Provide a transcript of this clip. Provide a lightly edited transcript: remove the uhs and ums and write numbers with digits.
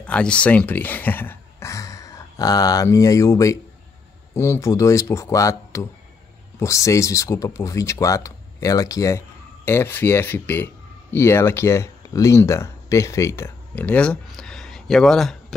A de sempre. A minha Yuba 1 por 2 por 4 por 6, desculpa, por 24. Ela que é FFP e ela que é linda, perfeita, beleza? E agora,